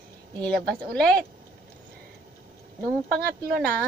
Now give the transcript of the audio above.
Inilabas ulit. Nung pangatlo na,